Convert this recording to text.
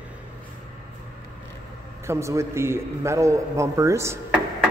Comes with the metal bumpers.